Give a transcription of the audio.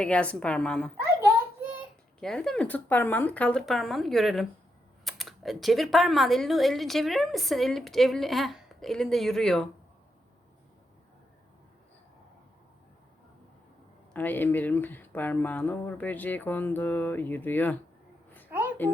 Gelsin parmağına. Geldi. Geldi mi? Tut parmağını, kaldır parmağını görelim. Çevir parmağını, elini çevirir misin? Elinde yürüyor. Ay Emir'in parmağını Uğur böceği kondu. Yürüyor.